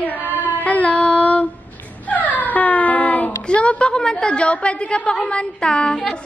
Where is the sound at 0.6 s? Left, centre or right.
Left.